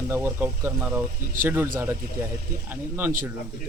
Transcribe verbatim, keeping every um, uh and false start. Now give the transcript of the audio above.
Workout करणार आहोत की शेड्यूल्ड झाडं किती आहेत ती आणि नॉन शेड्यूल्ड किती.